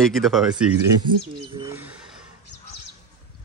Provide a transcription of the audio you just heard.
एक ही दफ़ा में सीख जाएंगे।